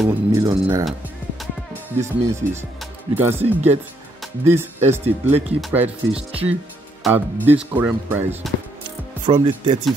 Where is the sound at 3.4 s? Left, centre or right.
Right.